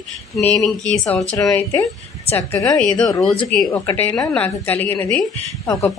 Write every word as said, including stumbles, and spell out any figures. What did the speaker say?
నేను ఇంక ఈ సంవత్సరం అయితే చక్కగా ఏదో రోజుకి ఒకటైనా నాకు కలిగినది ఒక.